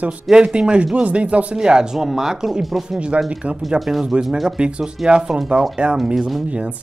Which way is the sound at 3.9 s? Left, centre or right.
Centre.